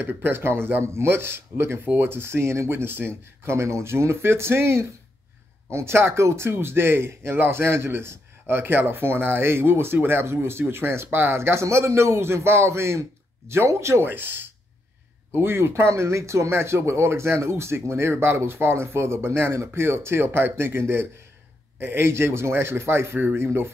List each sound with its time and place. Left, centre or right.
0.0 s speech: right
14.0 s speech: right